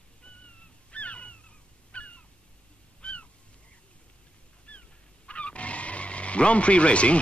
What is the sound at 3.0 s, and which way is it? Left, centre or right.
Goose, left.